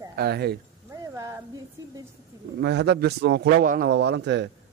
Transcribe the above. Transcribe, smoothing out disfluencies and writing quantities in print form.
Ahey. Maya, baa sii beersatid. Ma haddaad biirsado waan kula waalana, waa waalantahe.